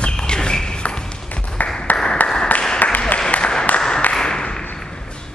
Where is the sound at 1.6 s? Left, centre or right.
Left.